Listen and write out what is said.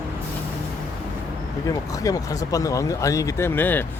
이게 뭐 크게 뭐 간섭받는 건 아니기 때문에.